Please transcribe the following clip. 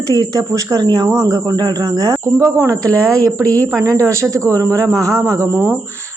தீர்த்த புஷ்கரணியாகவும் அங்கே கொண்டாடுறாங்க. கும்பகோணத்தில் எப்படி 12 வருஷத்துக்கு ஒரு முறை மகாமகமும்,